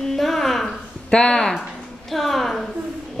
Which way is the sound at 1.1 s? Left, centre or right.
Centre.